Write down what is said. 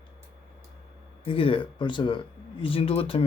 이게 벌써 이 정도 같으면.